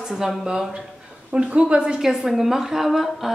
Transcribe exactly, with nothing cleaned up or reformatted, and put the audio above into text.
Zusammenbaut. Und guck, was ich gestern gemacht habe.